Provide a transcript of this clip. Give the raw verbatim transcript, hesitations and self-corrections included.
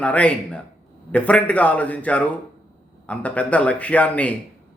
Narine డిఫరెంట్గా ఆలోచించారు. అంత పెద్ద లక్ష్యాన్ని.